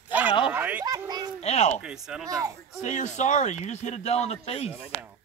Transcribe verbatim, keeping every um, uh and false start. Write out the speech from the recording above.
Al. All right. Al. Okay, settle down. Say you're sorry. You just hit Adele in the face. Settle down.